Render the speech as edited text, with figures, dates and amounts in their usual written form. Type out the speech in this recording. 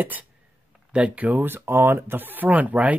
That goes on the front, right?